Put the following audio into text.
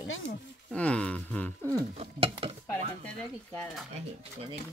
Para gente delicada. Gente delicada.